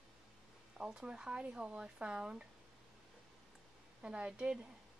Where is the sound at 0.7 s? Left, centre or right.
Centre.